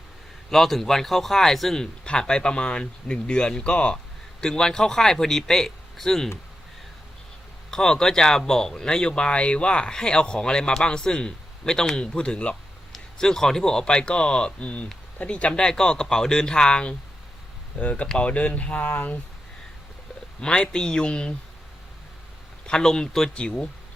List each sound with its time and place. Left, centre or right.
0.5 s a man's voice: centre
7.7 s speech: centre
12.9 s speech: centre; by 19.2 s left
20.4 s speech: centre
22.6 s speech: centre